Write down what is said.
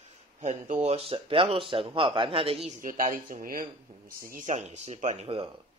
很多神，不要说神话，反正他的意思就是大地之母，因为实际上也是，不然你会有。